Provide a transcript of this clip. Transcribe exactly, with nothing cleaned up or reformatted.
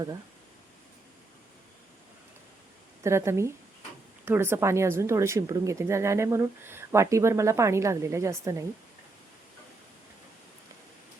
बघा, तर आता मी थोडंसं पाणी अजून थोडं शिंपडून घेते. नाही नाही म्हणून वाटीभर मला पाणी लागलेलं आहे, जास्त नाही.